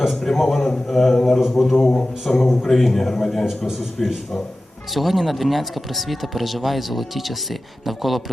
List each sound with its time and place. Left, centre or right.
0.1 s speech: centre
1.7 s a man's voice: centre
2.2 s a man's voice: centre
3.7 s a man's voice: centre